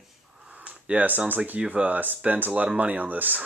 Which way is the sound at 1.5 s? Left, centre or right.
Right.